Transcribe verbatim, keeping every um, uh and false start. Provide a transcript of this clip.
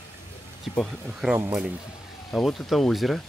Типа храм маленький. А вот это озеро.